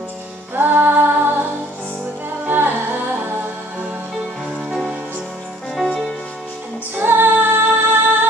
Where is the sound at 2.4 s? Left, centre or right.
Right.